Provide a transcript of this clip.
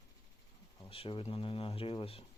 Але ще, видно, не нагрілось.